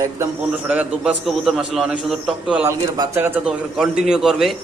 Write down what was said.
একদম 1500 টাকা। দুবাস কবুতর মাশাআল্লাহ অনেক সুন্দর টকটকা লাল গিয়ার, বাচ্চা কাচ্চা তো কন্টিনিউ করবে।